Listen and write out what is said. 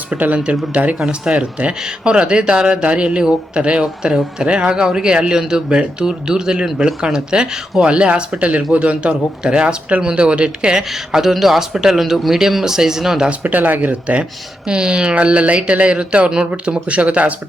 Hospital ಅಂತ ಹೇಳ್ಬಿಟ್ಟು ದಾರಿ ಕಾಣಿಸ್ತಾ ಇರುತ್ತೆ. ಅವ್ರು ಅದೇ ದಾರಿಯಲ್ಲಿ ಹೋಗ್ತಾರೆ, ಹೋಗ್ತಾರೆ, ಹೋಗ್ತಾರೆ. ಆಗ ಅವರಿಗೆ ಅಲ್ಲಿ ಒಂದು ದೂರದಲ್ಲಿ ಒಂದು ಬೆಳಕು ಕಾಣುತ್ತೆ. ಓ, ಅಲ್ಲೇ ಹಾಸ್ಪಿಟಲ್ ಇರ್ಬೋದು ಅಂತ ಅವ್ರು ಹೋಗ್ತಾರೆ. ಹಾಸ್ಪಿಟಲ್ ಮುಂದೆ ಹೋದಿಟ್ಕೆ ಅದೊಂದು ಹಾಸ್ಪಿಟಲ್, ಒಂದು ಮೀಡಿಯಂ ಸೈಜಿನ ಒಂದು ಹಾಸ್ಪಿಟಲ್ ಆಗಿರುತ್ತೆ. ಅಲ್ಲ ಲೈಟ್ ಎಲ್ಲ ಇರುತ್ತೆ. ಅವ್ರು ನೋಡ್ಬಿಟ್ಟು ತುಂಬ ಖುಷಿ ಆಗುತ್ತೆ. ಹಾಸ್ಪಿಟಲ್.